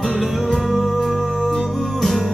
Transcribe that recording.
Alone.